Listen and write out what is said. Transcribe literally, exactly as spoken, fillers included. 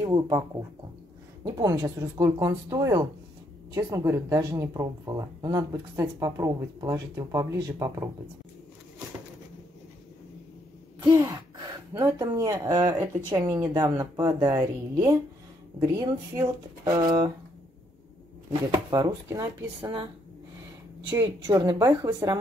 Упаковку. Не помню сейчас уже, сколько он стоил. Честно говорю, даже не пробовала. Но надо будет, кстати, попробовать, положить его поближе и попробовать. Так, ну это мне, э, этот чай мне недавно подарили. Гринфилд, э, где тут по-русски написано. Чай черный байховый с ароматом.